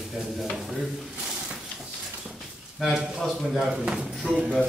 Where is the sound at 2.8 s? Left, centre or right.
Centre.